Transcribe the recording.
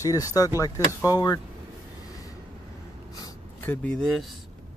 See this stuck like this forward? Could be this.